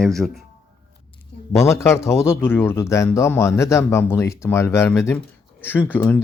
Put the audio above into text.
Mevcut. Bana kart havada duruyordu dendi ama neden ben buna ihtimal vermedim? Çünkü önde